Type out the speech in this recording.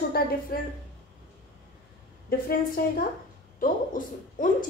छोटा डिफरेंस रहेगा, तो उन।